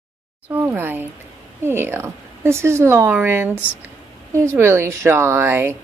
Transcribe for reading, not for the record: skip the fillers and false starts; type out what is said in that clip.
It's all right. Yeah. This is Lawrence. He's really shy.